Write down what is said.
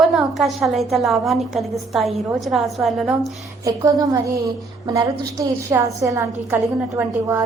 అవకాశాలు అయితే లాభాన్ని కలిగిస్తాయి. ఈ రోజు రాశి వాళ్ళలో ఎక్కువగా మరి నరదృష్టి, ఈర్ష్య, ఆశ లాంటివి కలిగినటువంటి వారు.